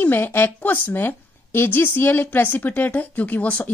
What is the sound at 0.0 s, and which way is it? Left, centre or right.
Speech, left.